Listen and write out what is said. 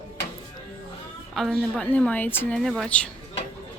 Але немає ціни, не бачу.